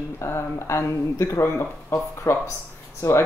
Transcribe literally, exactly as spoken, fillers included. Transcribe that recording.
Um, and the growing of, of crops. So.